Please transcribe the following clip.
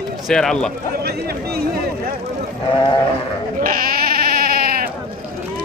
سير على الله.